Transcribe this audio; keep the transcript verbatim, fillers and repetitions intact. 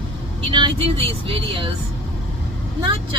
You know, I do these videos not just